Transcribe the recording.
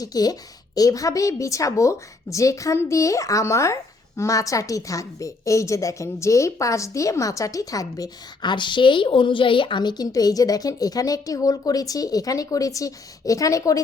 এভাবে বিছাবো যেখান দিয়ে আমার মাচাটি থাকবে। এই যে দেখেন, যেই পাশ দিয়ে মাচাটি থাকবে, আর সেই অনুযায়ী আমি কিন্তু এই যে দেখেন এখানে একটি হোল করেছি, এখানে করেছি, এখানে করেছি।